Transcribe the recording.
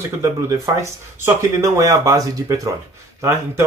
Que o WD faz, só que ele não é a base de petróleo. Tá? Então